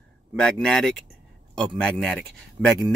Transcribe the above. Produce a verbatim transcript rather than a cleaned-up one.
Magnetic, oh, magnetic, magnetic.